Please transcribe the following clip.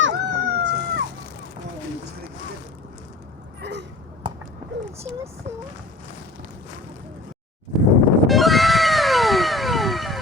Şimdi.